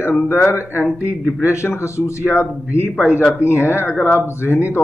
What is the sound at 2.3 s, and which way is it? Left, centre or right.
A man's voice, left.